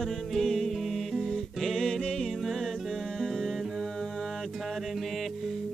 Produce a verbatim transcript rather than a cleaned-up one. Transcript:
Mı? Erimeden akar mı?